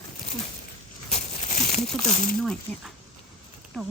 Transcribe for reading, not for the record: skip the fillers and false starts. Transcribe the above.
มีแต่ดอกน้อยๆ เนี่ย ดอก